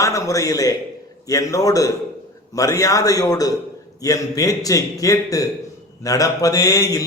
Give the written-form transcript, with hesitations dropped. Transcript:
முறையிலே என்னோடு மரியாதையோடு என் பேச்சை கேட்டு நடப்பதே.